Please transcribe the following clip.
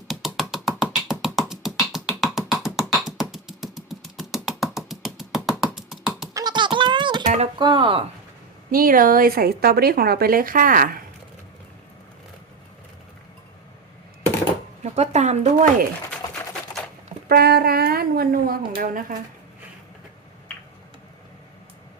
แล้วก็ นี่เลยใส่สตรอเบอรี่ของเราไปเลยค่ะ แล้วก็ตามด้วย ปลาร้านัวๆของเรานะคะ